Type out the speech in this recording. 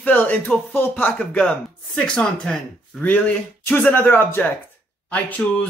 Fill into a full pack of gum. 6 on 10. Really? Choose another object. I choose.